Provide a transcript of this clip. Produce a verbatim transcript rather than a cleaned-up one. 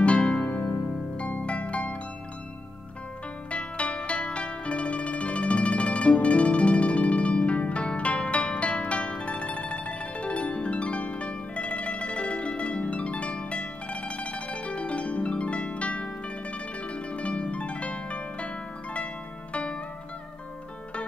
(no speech)